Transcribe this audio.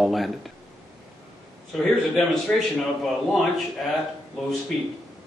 Landed. So here's a demonstration of a launch at low speed.